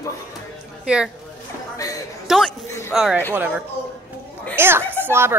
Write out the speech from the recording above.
Here. Don't. All right, whatever. Ugh, slobber.